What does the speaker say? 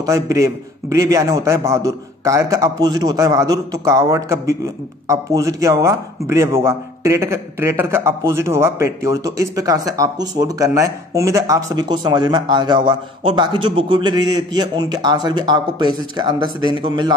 होता है brave, brave यानी होता है बहादुर। कायर का अपोजिट होता है बहादुर, तो कावर्ड का अपोजिट क्या होगा? ब्रेव होगा। ट्रेटर का अपोजिट होगा पेट्रियट। तो इस प्रकार से आपको सोल्व करना है। उम्मीद है आप सभी को समझ में आ गया होगा। और बाकी जो वोकैबुलरी रहती है उनके आंसर भी आपको पैसेज के अंदर से देने को मिल।